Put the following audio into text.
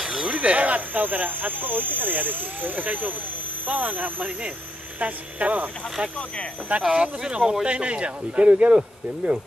無理だよ。パワー使うから、あそこ置いてからやるし。大丈夫だ。パワーがあんまりね、タッチングするのもったいないじゃん。いけるいける。ビュンビュン。